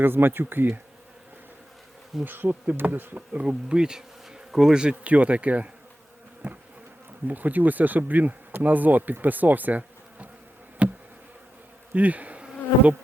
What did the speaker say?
Через матюки. Ну що ти будеш робити, коли життя таке? Бо хотілося, щоб він назад підписався. І до.